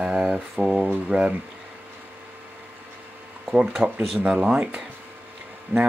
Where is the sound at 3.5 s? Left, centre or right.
Centre.